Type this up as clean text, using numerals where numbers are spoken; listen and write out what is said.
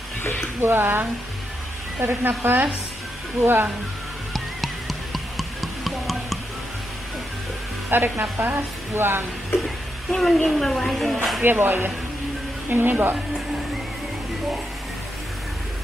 Buang. Tarik napas, buang. Tarik napas, buang. Ini mending bawa aja. Iya, bawa aja. Ini bawa.